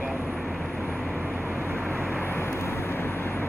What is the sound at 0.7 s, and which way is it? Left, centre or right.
Vehicle, right.